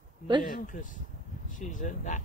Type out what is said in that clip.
Yeah, because she's at that.